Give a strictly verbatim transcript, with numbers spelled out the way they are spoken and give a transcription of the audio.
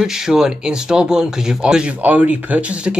Should show an install button because you've, because you've already purchased the game.